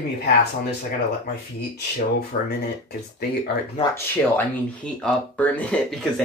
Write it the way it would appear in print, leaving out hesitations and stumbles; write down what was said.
Give me a pass on this. I gotta let my feet chill for a minute because they are not chill. I mean heat up for a minute because they